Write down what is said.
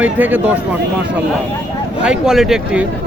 9 থেকে 10 মাস, মাশাল্লাহ, high quality একটি।